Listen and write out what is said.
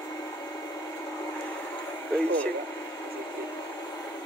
पैसे.